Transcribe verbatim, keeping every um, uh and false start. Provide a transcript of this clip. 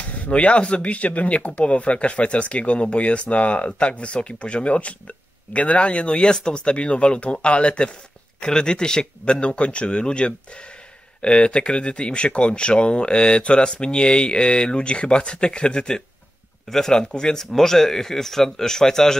No ja osobiście bym nie kupował franka szwajcarskiego, no bo jest na tak wysokim poziomie. Generalnie no jest tą stabilną walutą, ale te kredyty się będą kończyły. Ludzie, te kredyty im się kończą. Coraz mniej ludzi chyba chce te kredyty we franku, więc może Szwajcarzy.